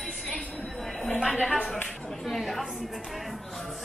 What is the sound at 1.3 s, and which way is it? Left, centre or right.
Clapping, centre.